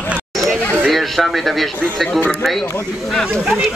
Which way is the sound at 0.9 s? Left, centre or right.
Centre.